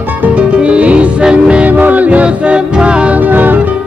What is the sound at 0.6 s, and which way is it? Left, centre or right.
Music, right.